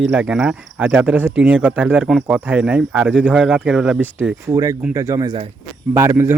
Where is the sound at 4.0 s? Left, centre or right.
Right.